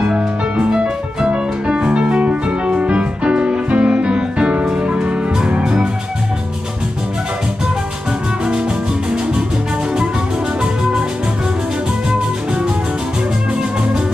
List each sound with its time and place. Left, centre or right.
0.7 s music: right